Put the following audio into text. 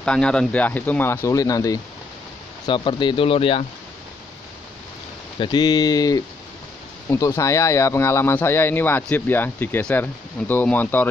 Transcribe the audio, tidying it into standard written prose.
Oktannya rendah itu malah sulit nanti. Seperti itu lur ya. Jadi untuk saya ya, pengalaman saya ini wajib ya digeser untuk motor.